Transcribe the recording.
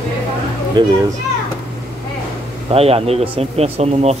Beleza. Tá aí a nega sempre pensando no nosso.